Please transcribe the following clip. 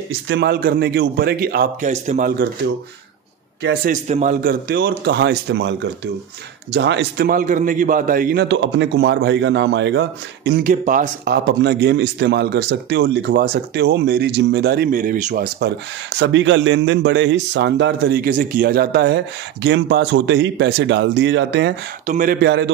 इस्तेमाल करने के ऊपर है कि आप क्या इस्तेमाल करते हो, कैसे इस्तेमाल करते हो और कहाँ इस्तेमाल करते हो। जहाँ इस्तेमाल करने की बात आएगी ना तो अपने कुमार भाई का नाम आएगा। इनके पास आप अपना गेम इस्तेमाल कर सकते हो, लिखवा सकते हो, मेरी जिम्मेदारी मेरे विश्वास पर। सभी का लेन देन बड़े ही शानदार तरीके से किया जाता है। गेम पास होते ही पैसे डाल दिए जाते हैं। तो मेरे प्यारे।